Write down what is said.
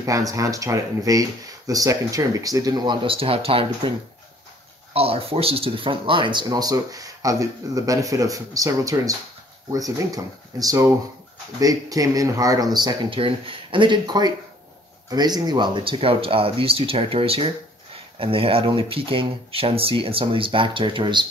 Japan's hand to try to invade the second turn because they didn't want us to have time to bring all our forces to the front lines and also have the benefit of several turns worth of income. And so they came in hard on the second turn, and they did quite amazingly well. They took out these two territories here, and they had only Peking, Shansi, and some of these back territories.